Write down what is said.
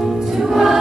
To